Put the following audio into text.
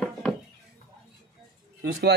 उसके बाद।